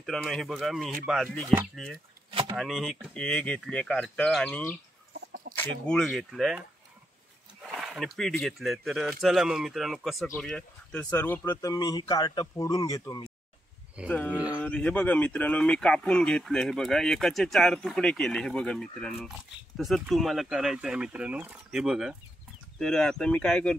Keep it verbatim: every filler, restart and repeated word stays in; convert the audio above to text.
मित्रांनो, हे बघा, मी ही बादली घेतली आहे आणि ही हे घेतली आहे कार्ट आणि हे गुळ घेतलंय आणि पीठ घेतलंय. तर चला मग मित्रांनो, कसं करूया. तर सर्वप्रथम मी ही कार्ट फोडून घेतो मी. तर हे बघा मित्रांनो, मी कापून घेतलं. हे बघा, एकाचे चार तुकडे केले. हे बघा मित्रांनो, तसंच तुम्हाला करायचं आहे मित्रांनो. हे बघा, तर आता मी काय करतो.